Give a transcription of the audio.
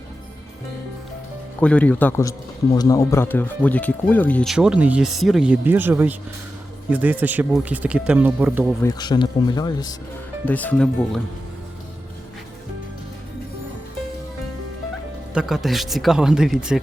Кольорів також можна обрати будь-який кольор. Є чорний, є сірий, є біжевий. І, здається, ще був якийсь такий темно-бордовий, якщо я не помиляюсь, десь вони були. Така теж цікава, дивіться.